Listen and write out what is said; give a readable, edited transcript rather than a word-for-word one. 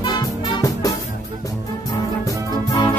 (no speech)